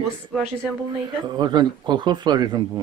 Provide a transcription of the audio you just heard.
Лашисем пулнӑ-и-ха? Вӗсен колхоз лашисем пулнӑ.